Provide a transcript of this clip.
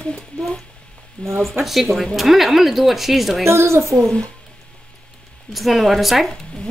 No. What's she going? I'm gonna do what she's doing. No, there's a phone. It's on the other side.